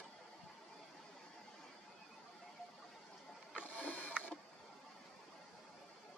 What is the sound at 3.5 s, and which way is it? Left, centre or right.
Printer, left.